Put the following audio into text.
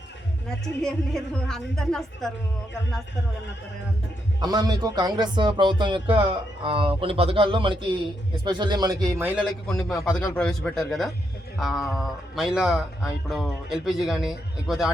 నచ్చింది ఏం లేదు, అందరు నచ్చుతారు, ఒకరు నచ్చుతారు, ఒకరు నచ్చుతారు కదా అందరు. అమ్మ, మీకు కాంగ్రెస్ ప్రభుత్వం యొక్క కొన్ని పథకాల్లో మనకి ఎస్పెషల్లీ మనకి మహిళలకి కొన్ని పథకాలు ప్రవేశపెట్టారు కదా. మహిళ ఇప్పుడు ఎల్పిజి కానీ లేకపోతే.